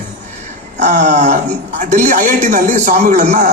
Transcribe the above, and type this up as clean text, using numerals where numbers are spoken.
Delhi IITನಲ್ಲಿ ಸ್ವಾಮಿಗಳನ್ನ.